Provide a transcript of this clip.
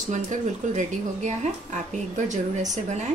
बनकर बिल्कुल रेडी हो गया है। आप एक बार ज़रूर ऐसे बनाएं।